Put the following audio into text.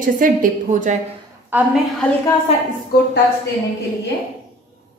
अच्छे से डिप हो जाए। अब मैं हल्का सा इसको टच देने के लिए।